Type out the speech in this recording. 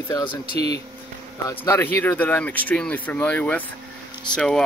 3000T. It's not a heater that I'm extremely familiar with, so